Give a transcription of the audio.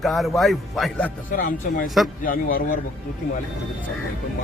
कारवाई व्हायला. सर, आमच्या माहिती जे आम्ही वारंवार बघतो की मालिक कुठेतरी चालू आहे, पण.